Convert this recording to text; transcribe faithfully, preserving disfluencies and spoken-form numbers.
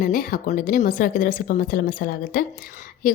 ಹಾಕ್ಕೊಂಡಿದ್ದೀನಿ. ಮೊಸರು ಹಾಕಿದರೆ ಸ್ವಲ್ಪ ಮಸಾಲೆ ಮಸಾಲೆ ಆಗುತ್ತೆ. ಈಗ.